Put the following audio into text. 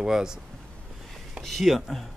Was here.